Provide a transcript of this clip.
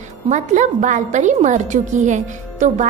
मतलब बालपरी मर चुकी है। तो।